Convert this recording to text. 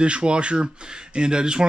Dishwasher, and I just want